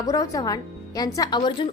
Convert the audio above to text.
बाबुराव चव्हाण यांचा आवर्जून.